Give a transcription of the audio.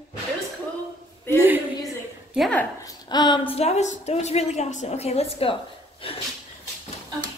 It was cool. They had good music. Yeah. So that was really awesome. Okay, let's go. Okay.